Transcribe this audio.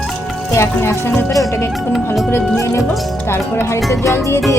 তো এখন একসঙ্গে করে ওটাকে একটুখানি ভালো করে ধুয়ে নেব, তারপরে হাঁড়িতে জল দিয়ে দিয়ে।